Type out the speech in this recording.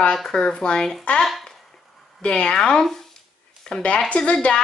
Draw a curved line up, down, come back to the dot.